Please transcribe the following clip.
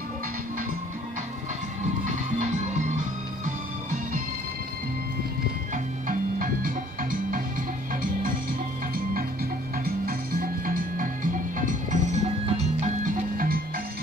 (no speech)